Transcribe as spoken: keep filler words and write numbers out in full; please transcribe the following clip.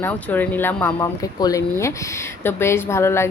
চড়ে নিলাম মামামকে কোলে নিয়ে, তো বেশ ভালো লাগছে।